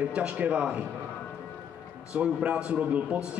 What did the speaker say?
Ťažké váhy. Svoju prácu robil poctivo.